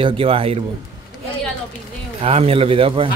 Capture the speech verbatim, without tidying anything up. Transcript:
Dijo que ibas a ir vos. Mira los videos. Ah, mira los videos, pues.